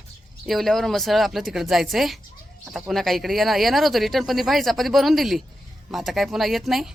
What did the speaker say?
येवल्यावरून मग सरळ आपलं तिकडे जायचंय. आता पुन्हा काही इकडे येणार येणार होतो रिटर्न, पण ती भाजी चपाती बनवून दिली, मग आता काय पुन्हा येत नाही.